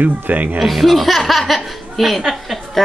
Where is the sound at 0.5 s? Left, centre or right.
Centre.